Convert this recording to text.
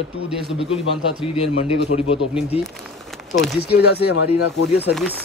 2 days तो बिल्कुल ही बंद था, 3 डेज मंडे को थोड़ी बहुत ओपनिंग थी, तो जिसकी वजह से हमारी ना कोरियर सर्विस।